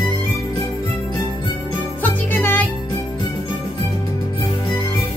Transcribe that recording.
そっち行かない。